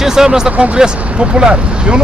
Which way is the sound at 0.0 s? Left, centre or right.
Centre.